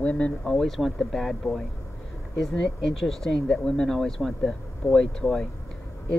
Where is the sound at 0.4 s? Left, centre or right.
Centre.